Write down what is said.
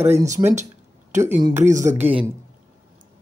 Arrangement to increase the gain.